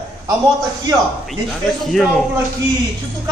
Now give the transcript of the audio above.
A moto aqui, ó, a gente fez um cálculo aqui, tipo um